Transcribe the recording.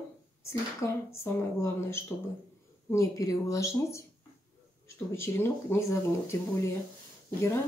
Слегка. Самое главное, чтобы не переувлажнить, чтобы черенок не загнил. Тем более герань.